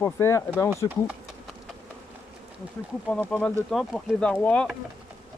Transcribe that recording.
Faut faire, eh ben on secoue. On secoue pendant pas mal de temps pour que les varroas.